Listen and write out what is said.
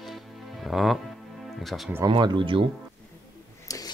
Voilà. Donc ça ressemble vraiment à de l'audio.